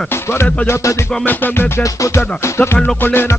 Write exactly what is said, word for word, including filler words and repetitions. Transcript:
Por eso yo te digo, me tienes que escuchar. Sacarlo colera.